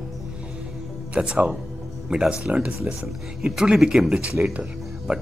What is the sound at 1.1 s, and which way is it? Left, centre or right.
Speech, centre.